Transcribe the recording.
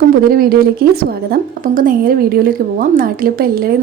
പുതിയൊരു വീഡിയോയിലേക്ക് സ്വാഗതം. അപ്പോൾ നമുക്ക് നേരെ വീഡിയോയിലേക്ക് പോവാം. നാട്ടിലിപ്പോൾ എല്ലാവരും